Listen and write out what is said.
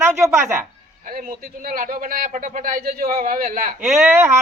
બનાવજો પાછા. અરે, મોતીચૂરના લાડવા બનાવ્યા, ફટાફટ આવી જજો હવે વહેલા. એ.